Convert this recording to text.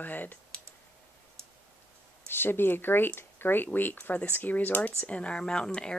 Should be a great, great week for the ski resorts in our mountain area.